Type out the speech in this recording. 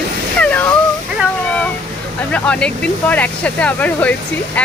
Hello hello, আমরা অনেকদিন পর একসাথে আবার হয়েছি।